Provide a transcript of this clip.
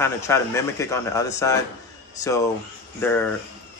Kind of try to mimic it on the other side, so they're